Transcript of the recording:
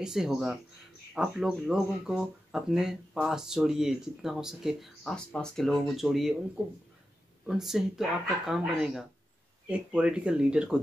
कैसे होगा? आप लोग लोगों को अपने पास जोड़िए, जितना हो सके आसपास के लोगों को जोड़िए, उनको, उनसे ही तो आपका काम बनेगा। एक पॉलिटिकल लीडर को।